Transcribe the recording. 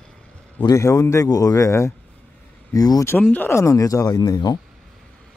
우리 해운대구 의회 유점자라는 여자가 있네요.